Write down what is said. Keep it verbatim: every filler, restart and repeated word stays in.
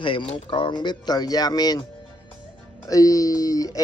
Thì một con bếp từ Yamen I.